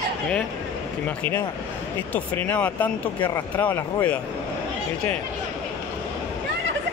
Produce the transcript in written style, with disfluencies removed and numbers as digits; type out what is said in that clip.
¿Eh? ¿Te imaginás? Esto frenaba tanto que arrastraba las ruedas. ¿Viste?